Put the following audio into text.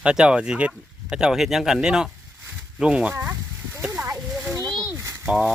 เขาเจ้าสิเฮ็ดเขาเจ้าเฮ็ดหยังกันเด้เนาะ ลุงวะ อู้หลายอีกเลย อ๋อ